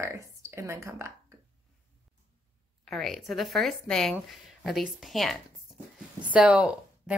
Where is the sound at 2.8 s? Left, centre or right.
Centre.